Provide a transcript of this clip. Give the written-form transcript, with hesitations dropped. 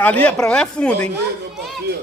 Ali, pra lá é fundo, hein?